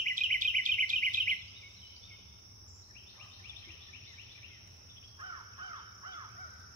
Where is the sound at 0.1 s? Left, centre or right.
Centre.